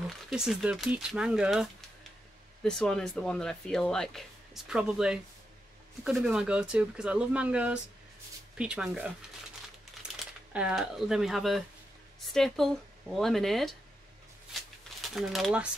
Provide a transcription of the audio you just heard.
This is the peach mango. This one is the one that I feel like it's probably going to be my go-to because I love mangoes. Peach mango. Then we have a staple lemonade. And then the last